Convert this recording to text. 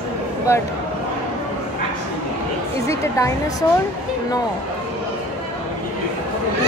But is it a dinosaur? No.